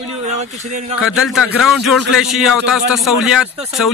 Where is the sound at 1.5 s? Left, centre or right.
Centre.